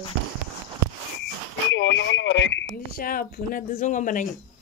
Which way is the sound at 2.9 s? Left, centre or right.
Left.